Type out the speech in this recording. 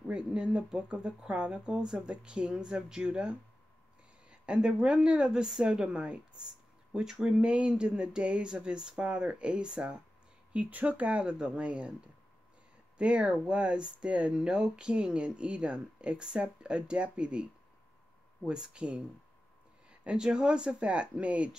Written in the book of the Chronicles of the Kings of Judah? And the remnant of the Sodomites, which remained in the days of his father Asa, he took out of the land. There was then no king in Edom, except a deputy was king. And Jehoshaphat made